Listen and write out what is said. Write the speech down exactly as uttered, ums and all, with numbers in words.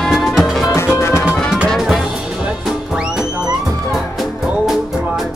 Electric.